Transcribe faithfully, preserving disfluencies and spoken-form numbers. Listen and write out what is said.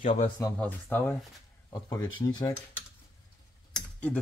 A B S nam dwa zostały. Odpowietrzniczek. I